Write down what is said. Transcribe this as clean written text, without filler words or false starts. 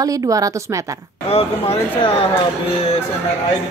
200 meter. Kemarin saya habis MRI di